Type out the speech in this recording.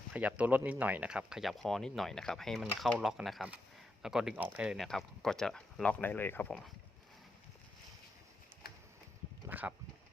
ขยับตัวรถนิดหน่อยนะครับ ขยับคอนิดหน่อยนะครับ ให้มันเข้าล็อกนะครับ แล้วก็ดึงออกได้เลยนะครับ ก็จะล็อกได้เลยครับผม นะครับ